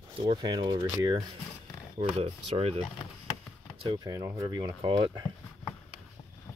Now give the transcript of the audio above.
Door panel over here, or the, sorry, the tow panel, whatever you want to call it.